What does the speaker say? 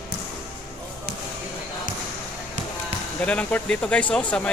Ang ganda ng court dito guys, oh, sa may